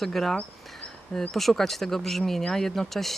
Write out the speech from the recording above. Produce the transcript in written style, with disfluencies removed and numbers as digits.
Gra, poszukać tego brzmienia, jednocześnie.